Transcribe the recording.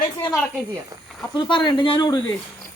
നടക്കുകയും ചെയ്യാം. അപ്പൊ ഇത് പറയണ്ട, ഞാൻ ഓടൂലേ?